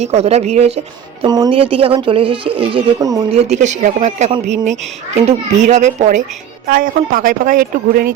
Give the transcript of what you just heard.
কতটা ভিড় হয়েছে। তো মন্দিরের দিকে এখন চলে এসেছি। এই যে দেখুন মন্দিরের দিকে সেরকম একটা এখন ভিড় নেই, কিন্তু ভিড় হবে পরে, তাই এখন ফাঁকায় ফাঁকায় একটু ঘুরে নিচ্ছি।